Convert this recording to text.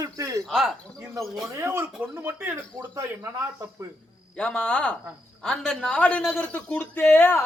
இந்த ஒரே ஒரு பொண்ணு மட்டும் எனக்கு கொடுத்தா என்னன்னா தப்பு? ஏமா அந்த நாடு நகரத்தை கொடுத்தே.